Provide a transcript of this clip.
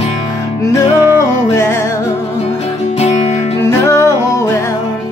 Noel, Noel.